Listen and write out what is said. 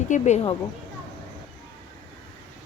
দিকে বের হব।